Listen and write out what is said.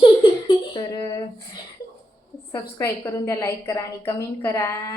तर सबस्क्राईब करून द्या, लाईक करा आणि कमेंट करा.